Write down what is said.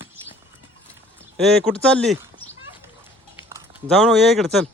ए, कुठं चालली? जाऊ नको, ये इकडे चल.